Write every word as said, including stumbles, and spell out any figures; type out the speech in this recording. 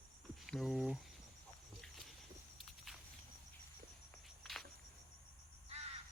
โอ้